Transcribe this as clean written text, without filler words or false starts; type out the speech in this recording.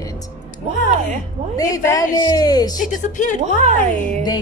Why? They vanished. They disappeared. Why? They